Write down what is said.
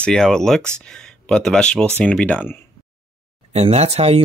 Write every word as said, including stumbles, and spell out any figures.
See how it looks, but the vegetables seem to be done. And that's how you